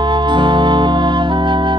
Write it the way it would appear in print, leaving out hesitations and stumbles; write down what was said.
(no speech)